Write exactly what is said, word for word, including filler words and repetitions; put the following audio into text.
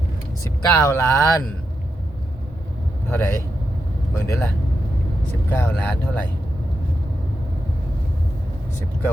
สิบเก้า ล้าน เท่าไหร่เบิ่งเดี๋ยวล่ะ สิบเก้า ล้านเท่าไหร่ สิบเก้า